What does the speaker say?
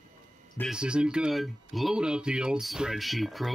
This isn't good. Load up the old spreadsheet.